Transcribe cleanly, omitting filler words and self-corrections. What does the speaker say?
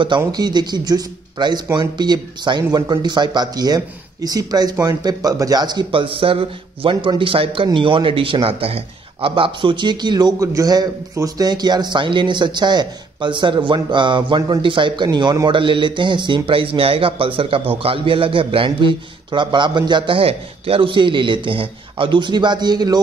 बताऊं कि देखिए, जिस प्राइस पॉइंट पे ये साइन 125 आती है, इसी प्राइस पॉइंट पे बजाज की पल्सर 125 का नियॉन एडिशन आता है। अब आप सोचिए कि लोग जो है सोचते हैं कि यार साइन लेने से अच्छा है पल्सर 125 का नियॉन मॉडल ले लेते हैं, सेम प्राइस में आएगा, पल्सर का भौकाल भी अलग है, ब्रांड भी थोड़ा बड़ा बन जाता है, तो यार उसे ही ले लेते हैं। और दूसरी बात यह कि लोग